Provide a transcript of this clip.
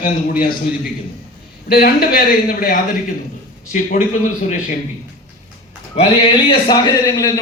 എന്ന് കൂടി ഞാൻ സൂചിപ്പിക്കുന്നു. ഇവിടെ രണ്ടുപേരെ ഇന്നിവിടെ ആദരിക്കുന്നുണ്ട്. ശ്രീ കൊടിക്കുന്നിൽ സുരേഷ് MP, വലിയ എളിയ സാഹചര്യങ്ങളിൽ.